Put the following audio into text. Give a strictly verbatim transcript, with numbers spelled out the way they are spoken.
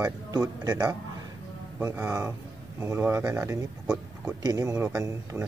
Tut adalah uh, mengeluarkan ada ni pokok pokok tin ni mengeluarkan tunas.